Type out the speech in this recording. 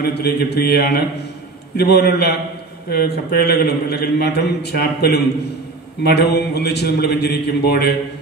ത്തിലേക്ക് എത്തുകയാണ്. ഇതുപോലുള്ള കപ്പേളകളും അല്ലെങ്കിൽ മഠം ചാപ്പലും മഠവും ഒന്നിച്ച് നമ്മൾ വെഞ്ചരിക്കുമ്പോൾ.